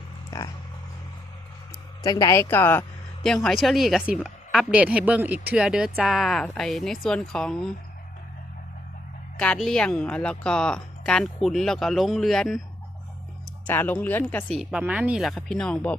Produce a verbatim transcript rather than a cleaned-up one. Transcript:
จ้ะ จังใดก็เลี้ยงหอยเชอรี่ก็สิอัปเดตให้เบิ่งอีกเทื่อเด้อจ้าไอในส่วนของ การเลี้ยงแล้วก็การขุนแล้วก็ลงเรือน จ้าลงเรือนก็สิประมาณนี้แหละค่ะพี่น้องบ่